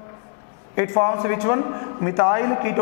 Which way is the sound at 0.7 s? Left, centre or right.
Centre.